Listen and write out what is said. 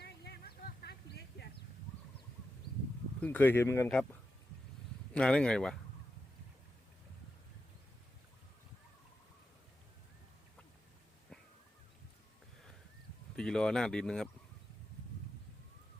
เพิ่งเคยเห็นเหมือนกันครับ มาได้ไงวะ ตีรอหน้าดินนะครับ